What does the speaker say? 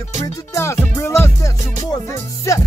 Frigid eyes and realize that you're more than set.